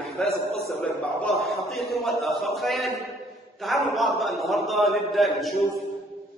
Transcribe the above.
أحداث القصة يقول لك بعضها حقيقي والآخر خيالي. تعالوا بعض بقى النهارده نبدأ نشوف.